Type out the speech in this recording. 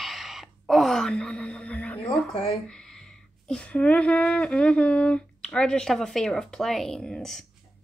Oh, no, no, no, no, no. You okay? I just have a fear of planes.